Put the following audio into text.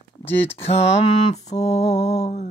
Did come forth.